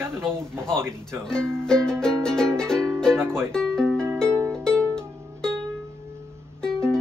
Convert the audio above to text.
Got an old mahogany tone. Not quite.